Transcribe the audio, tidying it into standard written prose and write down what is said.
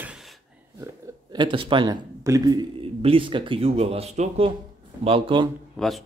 Эта спальня близко к юго-востоку, балкон восток.